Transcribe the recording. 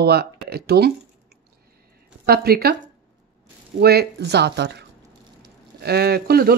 هو الثوم، بابريكا، وزعتر. كل دول.